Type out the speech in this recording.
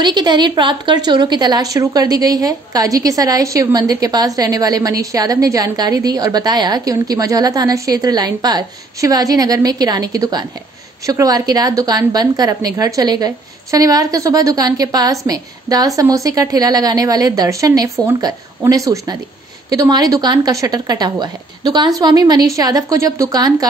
चोरी की तहरीर प्राप्त कर चोरों की तलाश शुरू कर दी गई है। काजी की सराय शिव मंदिर के पास रहने वाले मनीष यादव ने जानकारी दी और बताया कि उनकी मझौला थाना क्षेत्र लाइन पार शिवाजी नगर में किराने की दुकान है। शुक्रवार की रात दुकान बंद कर अपने घर चले गए। शनिवार की सुबह दुकान के पास में दाल समोसे का ठेला लगाने वाले दर्शन ने फोन कर उन्हें सूचना दी कि तुम्हारी दुकान का शटर कटा हुआ है। दुकान स्वामी मनीष यादव को जब दुकान का